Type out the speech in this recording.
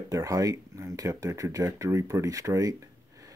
Their height and kept their trajectory pretty straight.